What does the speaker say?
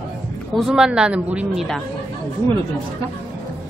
고수맛 나는 물입니다. 고기는 좀 줄까?